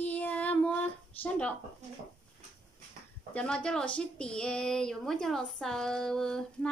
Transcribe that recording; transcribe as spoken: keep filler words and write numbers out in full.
Mua sáng rộng cho nó cho nó xí tỉ rồi mua cho nó sờ.